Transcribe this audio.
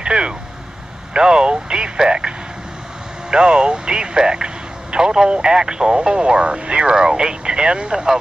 2. No defects. No defects. Total axle 408. End of.